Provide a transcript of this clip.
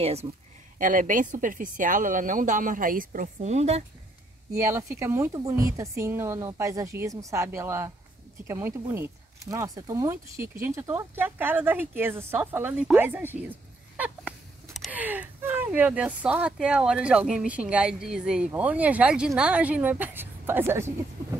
Mesmo. Ela é bem superficial, ela não dá uma raiz profunda e ela fica muito bonita assim no paisagismo, sabe? Ela fica muito bonita. Nossa, eu tô muito chique. Gente, eu tô aqui a cara da riqueza, só falando em paisagismo. Ai, meu Deus, só até a hora de alguém me xingar e dizer: Ivone, é jardinagem, não é paisagismo.